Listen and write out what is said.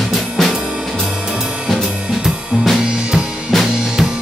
(no speech)